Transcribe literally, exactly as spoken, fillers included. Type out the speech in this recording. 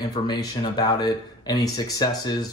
Information about it, any successes.